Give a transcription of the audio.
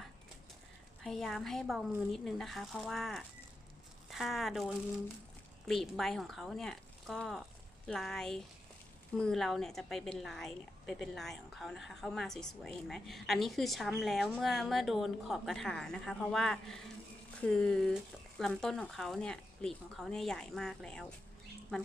พยายามให้เบามือนิดนึงนะคะ เพราะว่า ถ้าโดนกลีบใบของเขาเนี่ยก็ลายมือเราเนี่ยจะไปเป็นลายเนี่ยไปเป็นลายของเขานะคะ เขามาสวยๆเห็นไหมอันนี้คือช้ำแล้วเมื่อโดนขอบกระถางนะคะ เพราะว่า คือลำต้นของเขาเนี่ยกลีบของเขาเนี่ยใหญ่มากแล้ว มัน